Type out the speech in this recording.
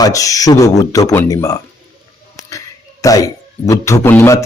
আজ শুভ বুদ্ধ পূর্ণিমা। তাই বুদ্ধ পূর্ণিমাতে।